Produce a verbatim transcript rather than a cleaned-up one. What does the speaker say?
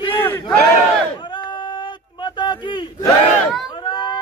भारत माता की जय।